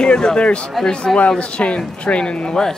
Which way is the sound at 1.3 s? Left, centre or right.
Left.